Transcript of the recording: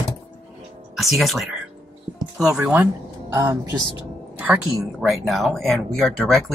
I'll see you guys later. Hello everyone. Just parking right now, and we are directly